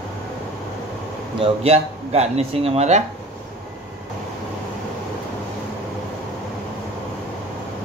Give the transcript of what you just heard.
ये हो गया गार्निशिंग हमारा।